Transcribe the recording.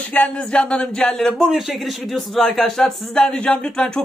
Hoş geldiniz canlarım ciğerlerim. Bu bir çekiliş videosudur arkadaşlar. Sizden ricam lütfen çok